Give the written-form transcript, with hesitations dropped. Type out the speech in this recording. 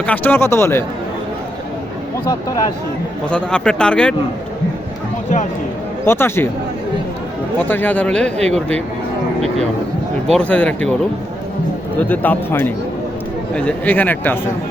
Customer কত বলে? 75 80। 75। আপনার টার্গেট? 85। 85। 85,000 হলে এই গরুটি বিক্রি হবে। বড় সাইজের একটি গরু, যদি দাঁত হয়নি। এই যে এখানে একটা আছে।